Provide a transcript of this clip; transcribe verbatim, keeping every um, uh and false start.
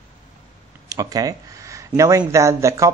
Okay, knowing that the